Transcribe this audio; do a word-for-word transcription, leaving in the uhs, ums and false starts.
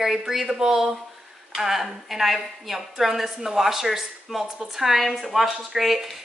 Very breathable. Um, and I've, you know, thrown this in the washers multiple times. It washes great.